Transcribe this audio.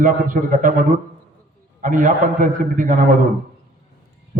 जिल्हा परिषद गटामधून आणि या पंचायत समिती गणामधून.